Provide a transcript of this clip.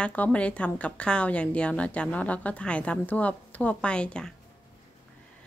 ก็ไม่ได้ทำกับข้าวอย่างเดียวนะจ๊ะเนาะเราก็ถ่ายทำทั่วไปจ้ะ